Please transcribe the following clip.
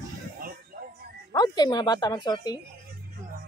How'd kay mga bata mag-surfing?